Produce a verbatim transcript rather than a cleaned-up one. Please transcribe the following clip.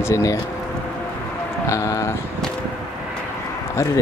In there. Uh, other than